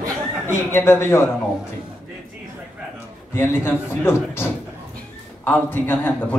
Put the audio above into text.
Ingen behöver göra någonting. Det är en liten flört. Allting kan hända på.